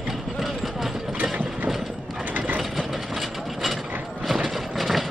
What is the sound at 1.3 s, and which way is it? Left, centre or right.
Ratchet, right.